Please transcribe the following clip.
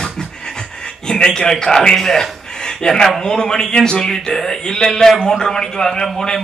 இன்னைக்கு நான் காலையில் என்ன 3 மணிக்குன்னு சொல்லிட்டு இல்லை இல்லை 3:30 மணிக்கு வாங்க, 3.